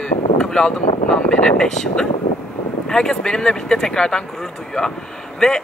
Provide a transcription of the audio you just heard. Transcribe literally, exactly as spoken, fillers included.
Kabul aldığımdan beri beş yıldır. Herkes benimle birlikte tekrardan gurur duyuyor. Ve